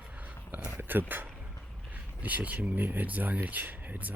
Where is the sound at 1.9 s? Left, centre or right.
Right.